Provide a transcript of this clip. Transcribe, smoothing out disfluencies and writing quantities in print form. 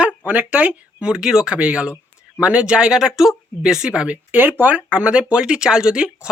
অনেকটাই মুরগি রক্ষা পেয়ে গেল, মানে জায়গাটা একটু বেশি পাবে। এরপর আপনাদের পোলট্রির চাল যদি